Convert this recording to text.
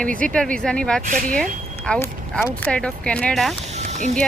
Visitor વિઝાની વાત કરીએ, outside of Canada, India.